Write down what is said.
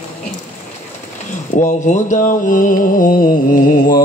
وهدى.